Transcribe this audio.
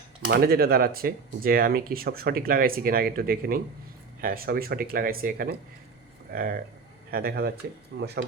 মানে যেটা দাঁড়াচ্ছে যে আমি কি সব সঠিক লাগাইছি কিনা আগে একটু দেখে নিই। হ্যাঁ, সবই সঠিক লাগাইছি এখানে। হ্যাঁ, দেখা যাচ্ছে সব।